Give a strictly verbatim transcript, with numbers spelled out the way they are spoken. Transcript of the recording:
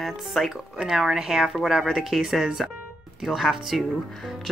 It's like an hour and a half or whatever the case is. You'll have to just